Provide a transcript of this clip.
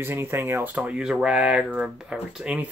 Anything else. Don't use a rag or anything.